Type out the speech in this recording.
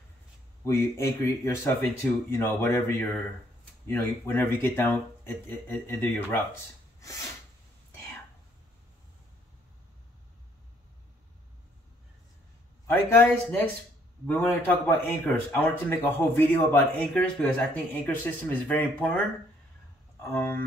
Where you anchor yourself into, you know, whatever your, you know, whenever you get down into your routes. Damn. All right, guys, next we want to talk about anchors. I wanted to make a whole video about anchors because I think anchor system is very important.